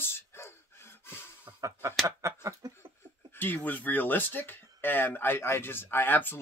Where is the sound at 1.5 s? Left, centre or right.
Right.